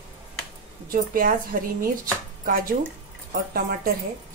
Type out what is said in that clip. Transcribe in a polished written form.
जो प्याज, हरी मिर्च, काजू और टमाटर है।